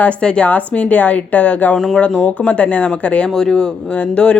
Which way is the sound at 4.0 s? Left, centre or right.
Left.